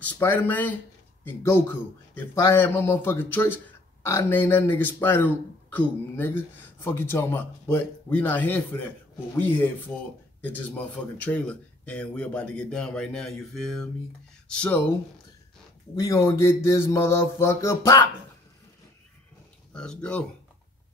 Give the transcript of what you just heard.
Spider-Man and Goku. If I had my motherfucking choice, I name that nigga Spider-Ku, nigga. Fuck you talking about? But we not here for that. What we here for is this motherfucking trailer. And we about to get down right now, you feel me? So, we gonna get this motherfucker popping. Let's go.